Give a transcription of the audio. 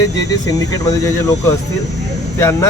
जे जे सिंडिकेटमध्ये जे जे लोक असतील त्यांना.